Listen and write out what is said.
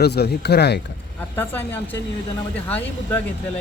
रोजगार हे खरं आहे का? आत्ताच आम्ही आमच्या निवेदनामध्ये हाही मुद्दा घेतलेला आहे.